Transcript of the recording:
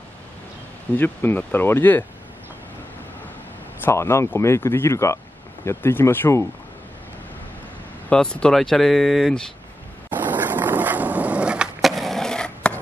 20分だったら終わりで、さあ何個メイクできるかやっていきましょう。 First try challenge。